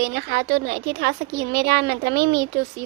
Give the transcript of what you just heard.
นะคะ จุดไหนที่ touch screen ไม่ได้มันจะไม่มีจุดสี